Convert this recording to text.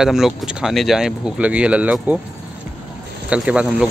हम लोग कुछ खाने जाएं, भूख लगी है लल्ला को। कल के बाद हम लोग।